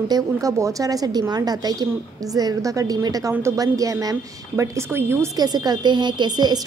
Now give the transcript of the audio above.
है, उनका बहुत सारा ऐसा डिमांड आता है कि ज़ेरोधा का डीमेट अकाउंट तो बन गया है मैम, बट इसको यूज़ कैसे करते हैं, कैसे।